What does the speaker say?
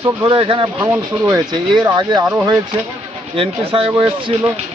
সব ধরে এখানে ভাঙন শুরু হয়েছে, এর আগে আরও হয়েছে, এমপি সাহেবও এসেছিল।